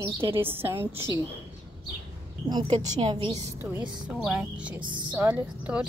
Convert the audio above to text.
Interessante. Nunca tinha visto isso antes. Olha todo.